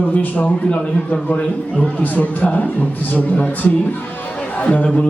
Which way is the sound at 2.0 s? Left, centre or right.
Left.